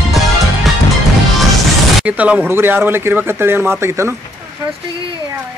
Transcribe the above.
ಇತ್ತಲ್ಲ ಹುಡುಗರು ಯಾರ ಹೊಲಕ್ಕೆ ಇರ್ಬೇಕಂತೇಳಿ ಏನು ಮಾತಾಗಿತ್ತನು? ಫಸ್ಟಿಗೆ.